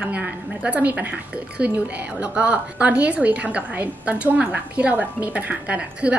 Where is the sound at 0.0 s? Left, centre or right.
Centre.